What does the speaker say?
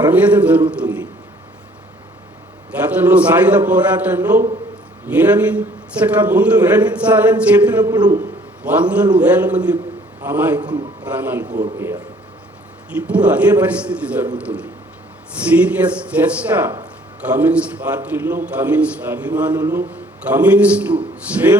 మీద జరుగుతుంది. గతంలో సాయుధ పోరాటంలో విరమించక ముందు విరమించాలని చెప్పినప్పుడు వందలు వేల మంది అమాయకులు ప్రాణాలు కోల్పోయారు. ఇప్పుడు అదే పరిస్థితి జరుగుతుంది. సీరియస్ చర్చ కమ్యూనిస్ట్ పార్టీల్లో, కమ్యూనిస్ట్ అభిమానులు, కమ్యూనిస్టు శ్రేణులు.